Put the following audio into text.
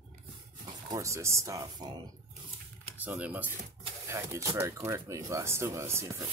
Of course, it's styrofoam, so they must package very correctly, but I still gonna see if it